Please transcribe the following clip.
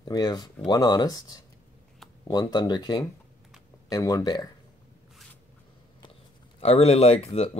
Then we have one Honest, one Thunder King, and one Bear. I really like the